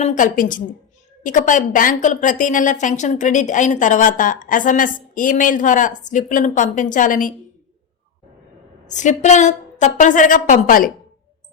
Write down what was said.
కల్పించింది. ఇకపై బ్యాంకులు ప్రతి నెల పెన్షన్ క్రెడిట్ అయిన తర్వాత SMS, email ద్వారా స్లిప్లను పంపించాలని, స్లిప్లను తప్పనిసరిగా పంపాలి.